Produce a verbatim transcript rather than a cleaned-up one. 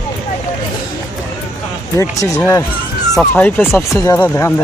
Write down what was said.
एक चीज़ है, सफाई पे सबसे ज़्यादा ध्यान देना।